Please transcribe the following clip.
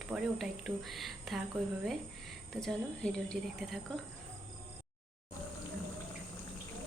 পরে ওটা একটু থাক ওইভাবে। তো চলো ভিডিওটি দেখতে থাকো।